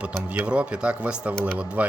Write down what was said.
Потім в Європі так виставили от два.